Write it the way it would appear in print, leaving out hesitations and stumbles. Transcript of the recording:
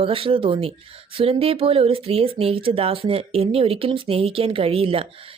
അപകർഷത തോന്നി. സുനന്ദയെപ്പോലെ ഒരു സ്ത്രീയെ സ്നേഹിച്ച ദാസിന് എന്നെ ഒരിക്കലും സ്നേഹിക്കാൻ കഴിയില്ല.